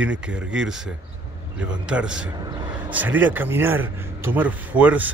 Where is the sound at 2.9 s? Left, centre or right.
Centre.